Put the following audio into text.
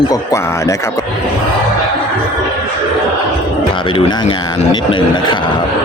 กว่าๆนะครับ พาไปดูหน้างานนิดหนึ่งนะครับ